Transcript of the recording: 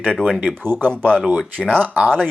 భూకంపాలు వచ్చినా ఆలయ